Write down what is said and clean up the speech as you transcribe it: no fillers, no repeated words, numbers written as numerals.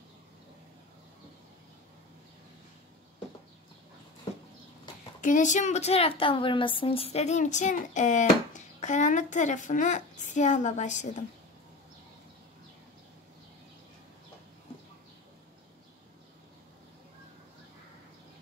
Güneşin bu taraftan vurmasını istediğim için karanlık tarafını siyahla başladım.